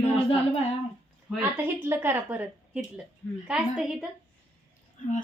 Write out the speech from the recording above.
बरं झालं बाया. होय. आता हितलं करा परत, हितलं काय असतं हिथं?